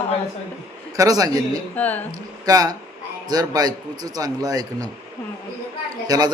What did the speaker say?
खरं सांगेन मी. का जर बायकोचं चांगलं ऐकणं ह्याला.